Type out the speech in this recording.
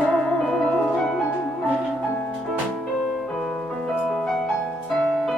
(no speech)